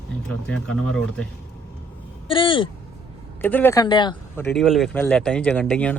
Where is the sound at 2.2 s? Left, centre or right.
Centre.